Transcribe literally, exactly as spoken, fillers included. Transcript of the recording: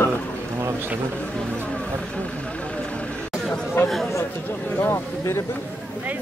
Tamam. Tamam.